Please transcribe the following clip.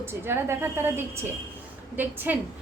যারা দেখার তারা দেখছেন।